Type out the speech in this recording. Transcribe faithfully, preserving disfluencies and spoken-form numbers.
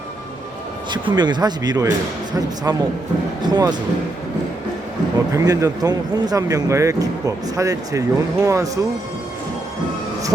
식품명이 사십일 호예요. 사십삼 호 송화수. 어, 백 년 전통 홍삼명가의 기법 사대체 이온 홍화수.